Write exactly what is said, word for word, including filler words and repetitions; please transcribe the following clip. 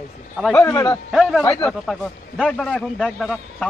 আবার কি? বেটা। এই বেটা, কথা কর। দেখ বেটা, এখন দেখ বেটা।